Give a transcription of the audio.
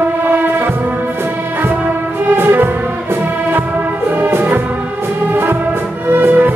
(no speech)